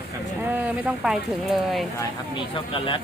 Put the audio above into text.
เออ ไม่ต้องไปถึงเลย ใช่ครับ มีช็อกโกแลต